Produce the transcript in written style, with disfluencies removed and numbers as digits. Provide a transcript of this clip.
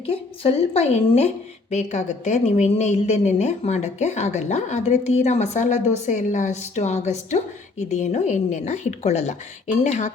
ಸ್ವಲ್ಪ ಎಣ್ಣೆ ಬೇಕಾಗುತ್ತೆ. ನೀವು ಎಣ್ಣೆ ಇಲ್ಲದೇನೆ ಮಾಡೋಕ್ಕೆ ಆಗಲ್ಲ. ಆದರೆ ತೀರಾ ಮಸಾಲ ದೋಸೆ ಎಲ್ಲ ಅಷ್ಟು ಆಗಷ್ಟು ಇದೇನು ಎಣ್ಣೆನ ಇಟ್ಕೊಳ್ಳಲ್ಲ. ಎಣ್ಣೆ.